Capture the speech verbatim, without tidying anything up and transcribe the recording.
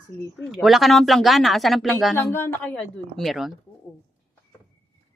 Silipin. Wala ka naman planggana. Asan ang May planggana? planggana kaya dun? Meron. Oo.